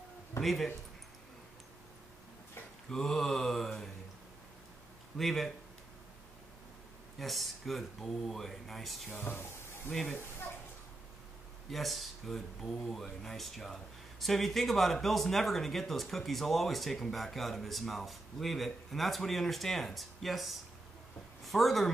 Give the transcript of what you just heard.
Leave it. Good. Leave it. Yes, good boy. Nice job. Leave it. Yes, good boy. Nice job. So if you think about it, Bill's never going to get those cookies. He'll always take them back out of his mouth. Leave it. And that's what he understands. Yes. Furthermore,